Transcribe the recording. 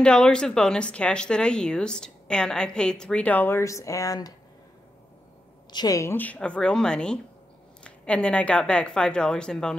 $10 of bonus cash that I used, and I paid $3 and change of real money. And then I got back $5 in bonus.